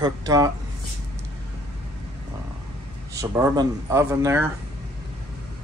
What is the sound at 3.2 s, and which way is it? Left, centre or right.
A man's voice, centre.